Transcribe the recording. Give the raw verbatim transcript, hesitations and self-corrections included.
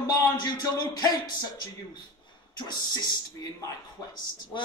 Command you to locate such a youth to assist me in my quest. Well,